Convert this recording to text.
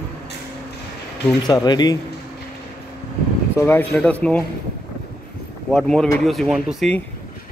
Rooms are ready. So guys, let us know what more videos you want to see.